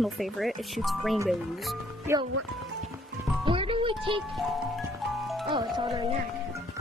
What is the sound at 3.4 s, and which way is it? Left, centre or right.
Music, centre.